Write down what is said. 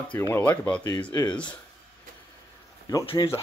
And what I like about these is you don't change the